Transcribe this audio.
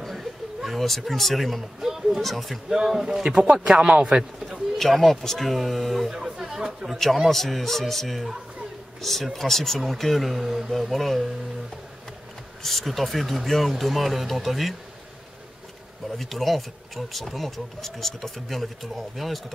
Et ouais, c'est plus une série maintenant, c'est un film. Et pourquoi Karma en fait? Karma, parce que le karma, c'est le principe selon lequel bah, voilà, ce que tu as fait de bien ou de mal dans ta vie, bah, la vie te le rend en fait, tu vois, tout simplement. Tu vois. Donc, ce que tu as fait de bien, la vie te le rend bien, et ce que tu